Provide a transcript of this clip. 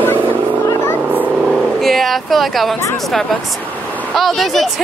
Yeah, I feel like I want some Starbucks. Oh, there's a